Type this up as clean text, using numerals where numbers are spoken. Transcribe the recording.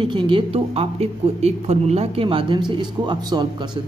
लिखेंगे तो आप एक फार्मूला के माध्यम से इसको आप सॉल्व कर सकते।